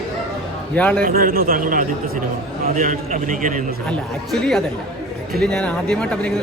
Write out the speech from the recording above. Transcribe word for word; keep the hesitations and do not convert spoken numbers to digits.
ഇയാൾ അതായിരുന്നു താങ്കളുടെ ആദ്യത്തെ സിനിമ, ആദ്യമായിട്ട് അഭിനയിക്കാനിരുന്ന സിനിമ? അല്ല, ആക്ച്വലി അതല്ല. ആക്ച്വലി ഞാൻ ആദ്യമായിട്ട് അഭിനയിക്കുന്ന.